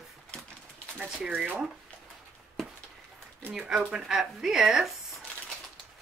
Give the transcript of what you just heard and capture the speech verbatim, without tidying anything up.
Material. Then you open up this.